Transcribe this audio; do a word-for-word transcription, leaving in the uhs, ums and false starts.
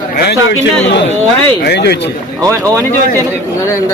ഓനെ ഓന് ചോദിച്ചു.